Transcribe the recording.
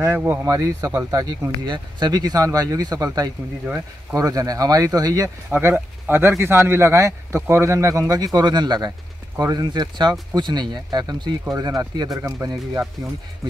है वो हमारी सफलता की कुंजी है। सभी किसान भाइयों की सफलता की कुंजी जो है कोराजन है। हमारी तो है ही है, अगर अदर किसान भी लगाएं तो कोरोजन, मैं कहूँगा कि कोरोजन लगाएं। कोरोजन से अच्छा कुछ नहीं है। FMC की कोरोजन आती है, अदर कंपनियों की भी आती होंगी।